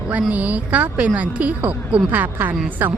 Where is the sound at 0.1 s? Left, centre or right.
Right.